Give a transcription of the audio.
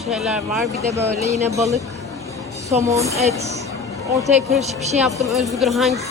Şeyler var. Bir de böyle yine balık, somon, et. Ortaya karışık bir şey yaptım. Özgüdür hangisi?